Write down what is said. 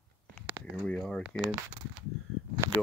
Here we are again.